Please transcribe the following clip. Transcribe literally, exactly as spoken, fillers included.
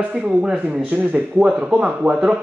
Plástico con unas dimensiones de cuatro coma cuatro.